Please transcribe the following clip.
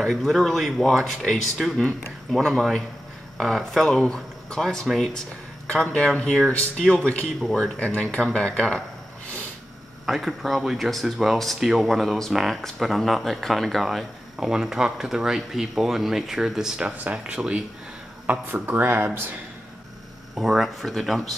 I literally watched a student, one of my fellow classmates, come down here, steal the keyboard, and then come back up. I could probably just as well steal one of those Macs, but I'm not that kind of guy. I want to talk to the right people and make sure this stuff's actually up for grabs or up for the dumpster.